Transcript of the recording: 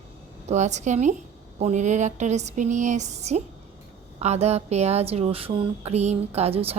তো আজকে আমি পনিরের একটা রেসিপি নিয়ে এসেছি। আদা, পেঁয়াজ, রসুন, ক্রিম, কাজু।